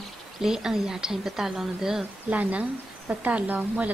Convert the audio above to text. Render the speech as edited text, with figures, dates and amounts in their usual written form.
လ့ၩအၪ့ယၫထဲၩ့ပၥၭလီၩ့လဒၧၩ. လၩနၧၩ ပၥၭလီၩ့မွဲလ